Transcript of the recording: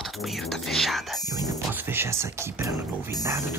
Do banheiro tá fechada. Eu ainda posso fechar essa aqui pra ela não ouvir nada do